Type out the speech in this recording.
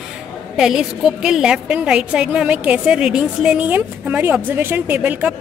Telescope के left and right side में हमें कैसे रीडिंग्स लेनी है, हमारी ऑब्जर्वेशन टेबल का।